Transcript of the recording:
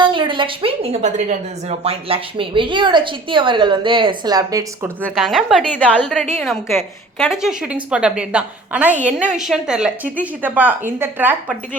உங்களோட லக்ஷ்மி, நீங்கள் பார்த்துருக்கிறது 0 பாயிண்ட் லக்ஷ்மி. விஜயோட சித்தி அவர்கள் வந்து சில அப்டேட்ஸ் கொடுத்துருக்காங்க. பட் இது ஆல்ரெடி நமக்கு கிடைச்ச shooting spot update தான். ஆனால் என்ன விஷயம்னு தெரில. சித்தி சித்தப்பா இந்த ட்ராக் பர்டிகுலர்.